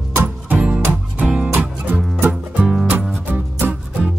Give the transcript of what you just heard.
(no speech)